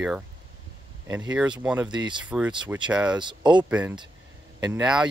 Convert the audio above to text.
Here. And here's one of these fruits which has opened, and now